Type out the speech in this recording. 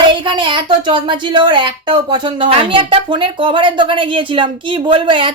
এইখানে এত চশমা ছিল, ওর একটাও পছন্দ হয়। আমি একটা ফোনের কভারের দোকানে গিয়েছিলাম, কি বলবো।